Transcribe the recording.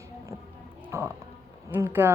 ఇంకా.